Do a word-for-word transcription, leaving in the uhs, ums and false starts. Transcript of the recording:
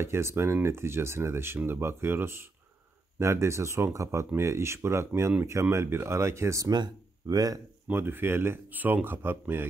Kesmenin neticesine de şimdi bakıyoruz. Neredeyse son kapatmaya iş bırakmayan mükemmel bir ara kesme ve modifiyeli son kapatmaya.